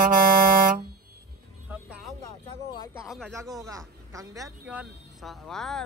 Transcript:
Hợp cả ông cả cha cô anh cả ông cả cha cô cả càng đét ngon sợ quá.